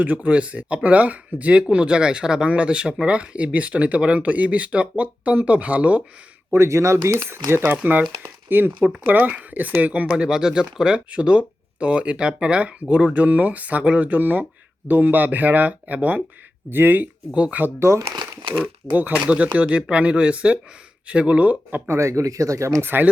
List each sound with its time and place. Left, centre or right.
0.0 s speech: right
6.7 s speech: right
7.8 s speech: right
10.2 s speech: centre
13.1 s speech: right
16.6 s speech: right
17.3 s speech: right
17.7 s speech: right
18.9 s speech: right
21.8 s speech: right
22.8 s speech: right